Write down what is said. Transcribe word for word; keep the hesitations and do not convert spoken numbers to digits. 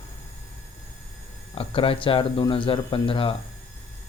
अकरा चार दोन हजार पंधरा.